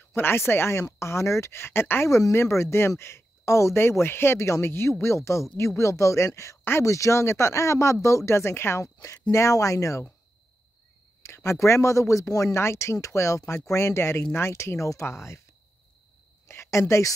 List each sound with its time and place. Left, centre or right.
0.1 s speech: left
9.3 s speech: left
11.2 s speech: left
16.4 s a woman's voice: left